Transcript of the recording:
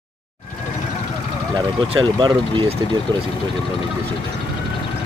La Recocha del Barbie este miércoles 5 de diciembre de 2017.